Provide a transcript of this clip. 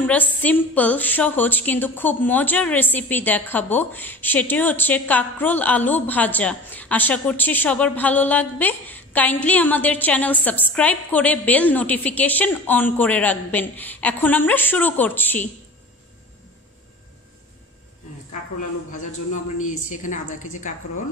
আমরা সিম্পল, সহজ কিন্তু খুব মজার রেসিপি দেখাবো, সেটি হচ্ছে কাঁকরোল আলু ভাজা। আশা করছি সবার ভালো লাগবে। কাইন্ডলি আমাদের চ্যানেল সাবস্ক্রাইব করে bell notification on করে রাখবেন। এখন আমরা শুরু করছি। কাঁকরোল আলু ভাজার জন্য আমরা নিয়েছি এখানে আধা কেজি কাঁকরোল।